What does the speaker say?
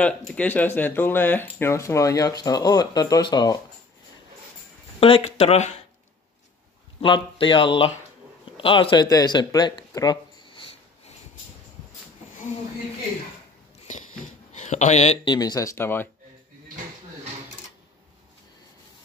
Kesä se tulee, jos vaan jaksaa odottaa. Tuossa on Plektra lattialla. ACTC Plektra. Ai etsimisestä vai?